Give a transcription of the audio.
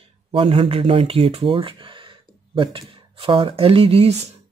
198 volt, but for LEDs